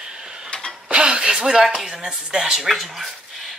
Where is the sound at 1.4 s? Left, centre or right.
Centre.